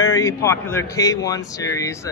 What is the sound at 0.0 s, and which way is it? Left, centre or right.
A man's voice, centre.